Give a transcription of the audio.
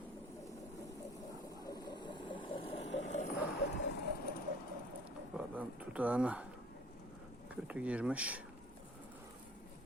Balığın dudağına kötü girmiş.